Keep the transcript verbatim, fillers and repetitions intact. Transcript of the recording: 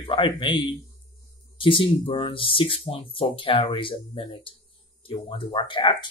Right, me. Kissing burns six point four calories a minute. Do you want to work out?